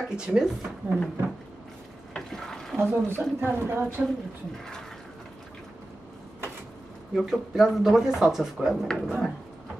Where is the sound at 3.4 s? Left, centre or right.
Right.